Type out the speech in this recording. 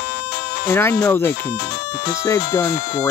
And I know they can do it because they've done great.